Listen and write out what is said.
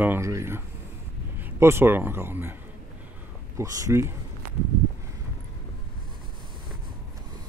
Danger, là. Pas sûr encore, mais poursuit.